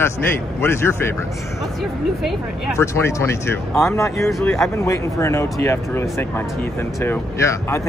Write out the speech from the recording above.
Ask Nate, what is your favorite? What's your new favorite? Yeah. For 2022. I'm not usually, I've been waiting for an OTF to really sink my teeth into. Yeah. I think.